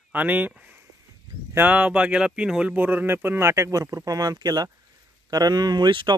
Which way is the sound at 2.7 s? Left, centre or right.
Right.